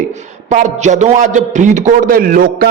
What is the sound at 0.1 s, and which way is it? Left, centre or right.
A man's voice, right.